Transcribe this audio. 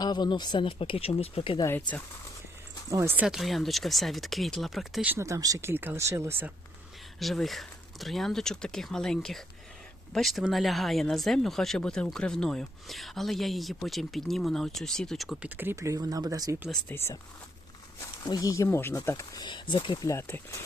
А воно все навпаки чомусь прокидається. Ось ця трояндочка вся відквітла практично, там ще кілька лишилося живих трояндочок таких маленьких. Бачите, вона лягає на землю, хоче бути укривною. Але я її потім підніму на оцю сіточку, підкріплю, і вона буде собі плестися. Її можна так закріпляти.